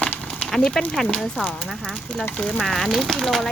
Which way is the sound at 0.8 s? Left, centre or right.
Centre.